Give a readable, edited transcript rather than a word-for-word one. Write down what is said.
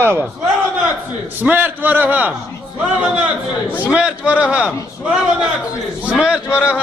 Слава нації! Смерть ворогам! Слава нації! Смерть ворогам! Слава нації! Смерть ворогам!